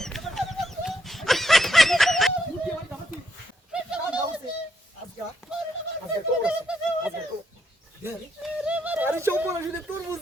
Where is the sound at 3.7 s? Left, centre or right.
Centre.